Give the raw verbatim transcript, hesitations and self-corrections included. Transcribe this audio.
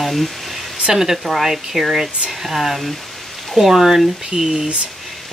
Um, some of the Thrive carrots, um, corn, peas,